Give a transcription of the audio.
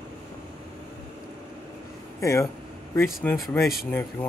Here you go. Read some information there if you want.